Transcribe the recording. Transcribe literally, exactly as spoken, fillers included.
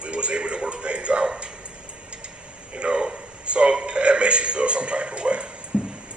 We was able to work things out, you know. So that makes you feel some type of way.